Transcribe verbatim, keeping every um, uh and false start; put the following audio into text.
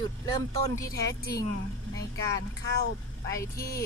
จุดเริ่มต้นที่แท้จริงในการเข้าไปที่